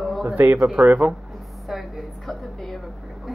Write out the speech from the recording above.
The V of approval. It's so good. It's got the V of approval.